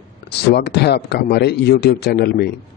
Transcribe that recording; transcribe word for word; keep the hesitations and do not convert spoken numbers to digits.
स्वागत है आपका हमारे यूट्यूब चैनल में।